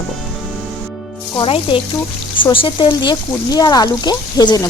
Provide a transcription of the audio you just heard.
কড়াইতে একটু সর্ষের তেল দিয়ে কুঁদরি আর আলুকে ভেজে নেব।